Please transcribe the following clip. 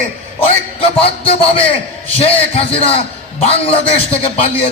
ঐক্যবদ্ধভাবে শেখ হাসিনা বাংলাদেশ থেকে পালিয়ে।